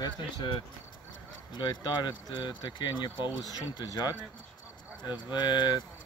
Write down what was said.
Vetëm që lojtarët të kenë një pauzë shumë të gjatë dhe.